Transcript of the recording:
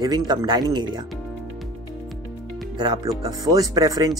Living cum dining area. अगर आप लोग का फर्स्ट प्रेफरेंस।